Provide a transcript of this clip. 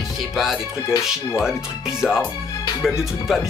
Je sais pas, des trucs chinois, des trucs bizarres, ou même des trucs pas bizarres.